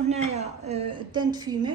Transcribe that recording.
هنايا ال dinde fumée.